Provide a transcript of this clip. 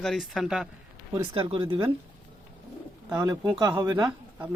স্থানটা পরিষ্কার করে দিবেন, তাহলে পোকা হবে না। আপনার।